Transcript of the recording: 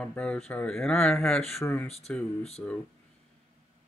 brother tried to, and I had shrooms too, so.